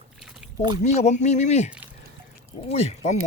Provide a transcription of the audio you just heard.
โอ้ยมีครับผมมี อุ้ยปลาหม